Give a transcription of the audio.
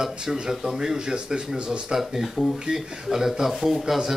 Że to my już jesteśmy z ostatniej półki, ale ta półka z